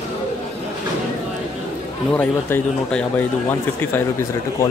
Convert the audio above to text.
155, 155, 155 rupees rate.